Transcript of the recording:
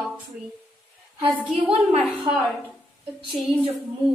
Tree has given my heart a change of mood.